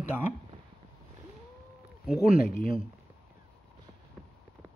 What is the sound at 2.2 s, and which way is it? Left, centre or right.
Speech, left.